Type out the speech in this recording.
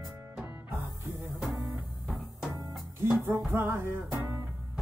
I can't keep from crying.